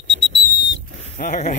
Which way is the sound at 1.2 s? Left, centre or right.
Left.